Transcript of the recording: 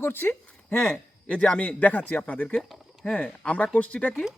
করছি, হ্যাঁ, এই যে আমি দেখাচ্ছি আপনাদেরকে, হ্যাঁ, আমরা করছিটা কি?